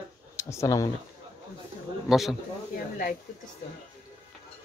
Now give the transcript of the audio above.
আসসালামু আলাইকুম। বসেন। আমি লাইভ করতেছি।